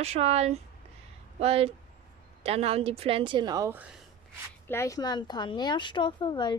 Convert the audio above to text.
Schalen, weil dann haben die Pflänzchen auch gleich mal ein paar Nährstoffe, weil